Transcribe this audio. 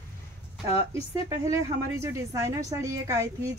इससे पहले हमारी जो डिज़ाइनर साड़ी एक आई थी।